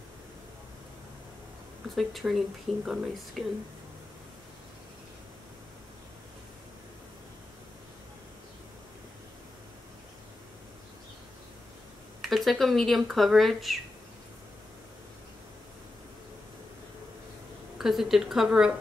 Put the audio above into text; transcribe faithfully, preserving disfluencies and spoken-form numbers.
It's like turning pink on my skin. It's like a medium coverage because it did cover up.